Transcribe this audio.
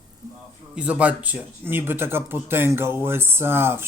I zobaczcie, niby taka potęga USA,